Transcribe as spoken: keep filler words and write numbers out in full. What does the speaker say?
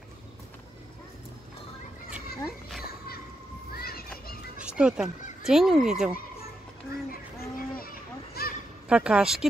Что там? Тень увидел? Какашки.